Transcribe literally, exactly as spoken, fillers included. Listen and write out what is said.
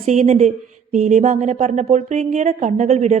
ചെയ്യുന്നുണ്ട്. നീലിമ അങ്ങനെ പറഞ്ഞപ്പോൾ പ്രിയങ്കയുടെ കണ്ണുകൾ വിടർ.